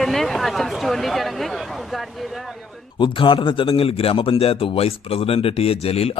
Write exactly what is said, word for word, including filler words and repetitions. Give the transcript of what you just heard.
എന്ന് ആശംസിച്ചുകൊണ്ട് ഈ ചടങ്ങ് ഉദ്ഘാടനം ചെയ്ത് അറിയിക്കുന്നു. ഉദ്ഘാടന ചടങ്ങിൽ ഗ്രാമപഞ്ചായത്ത് vice president T A Jaleel.